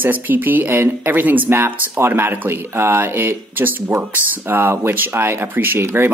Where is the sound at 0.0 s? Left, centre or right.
Right.